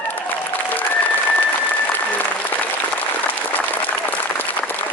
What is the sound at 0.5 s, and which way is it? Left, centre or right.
Applause, left.